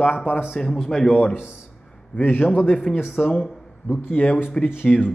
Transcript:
Para sermos melhores. Vejamos a definição do que é o Espiritismo.